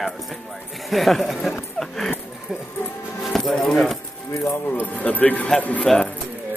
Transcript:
It seemed like. But, you know, we all were a big happy family.